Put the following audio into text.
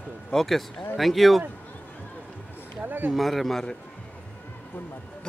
Okay sir, thank you. मार रहे मार रहे।